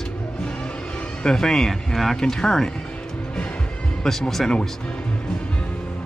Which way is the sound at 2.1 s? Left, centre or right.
Centre.